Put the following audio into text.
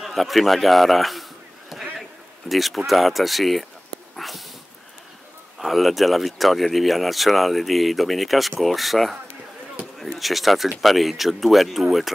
La prima gara disputatasi della vittoria di Via Nazionale di domenica scorsa, c'è stato il pareggio 2-2 tra